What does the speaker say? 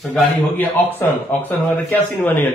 तो गाड़ी हो गया ऑक्शन, ऑक्शन हुआ तो क्या सीन बनेगा?